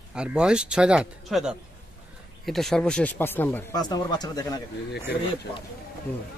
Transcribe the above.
আর বয়স 6 দাঁত। 6 দাঁত। এটা সর্বশেষ 5 নাম্বার। 5 নাম্বার বাচ্চাটা দেখেন আগে।